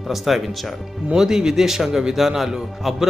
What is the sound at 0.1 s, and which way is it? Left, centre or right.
A man's voice, centre.